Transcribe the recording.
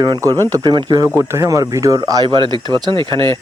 Payment করবেন। তো payment কীভাবে করতে হয় আমার ভিডিওর আইবারে দেখতে পাচ্ছেন, এখানে।